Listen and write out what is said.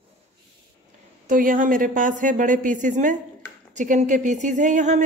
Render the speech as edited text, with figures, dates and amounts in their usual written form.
तो यहाँ मेरे पास है बड़े पीसेस में चिकन के पीसेस हैं यहाँ।